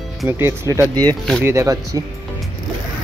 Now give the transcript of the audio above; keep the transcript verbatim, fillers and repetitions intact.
আমি একটু এক্সেলেটার দিয়ে ঘুরিয়ে দেখাচ্ছি।